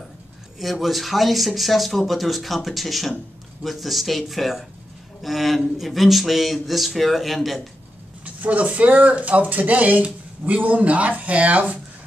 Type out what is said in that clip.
It was highly successful, but there was competition with the state fair. And eventually this fair ended. For the fair of today, we will not have